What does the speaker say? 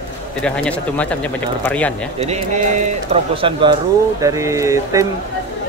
Tidak hanya satu macam, ya, banyak bervarian ya. Jadi ini terobosan baru dari tim.